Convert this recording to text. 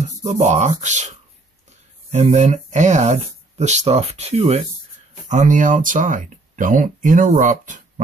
The box and then add the stuff to it on the outside. Don't interrupt.